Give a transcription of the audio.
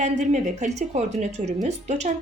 Değerlendirme ve Kalite Koordinatörümüz Doçent.